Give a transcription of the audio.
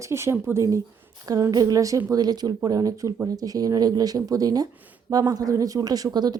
আজকে শ্যাম্পু দিইনি, কারণ রেগুলার শ্যাম্পু দিলে চুল পড়ে, অনেক চুল পড়ে, তো সেই জন্য রেগুলার শ্যাম্পু দিই না, বা মাথা ধুই না, চুলটা শুকাতে।